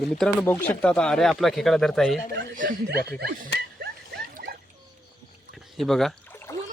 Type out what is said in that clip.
मित्रांनो, बघू शकता आता अरे आपला खेकडा धरत आहे. ती बॅटरी का? हे बघा.